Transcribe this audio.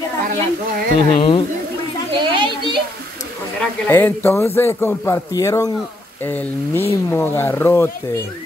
Entonces compartieron el mismo garrote.